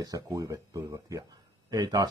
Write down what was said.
Kuivettuivat ja ei taas.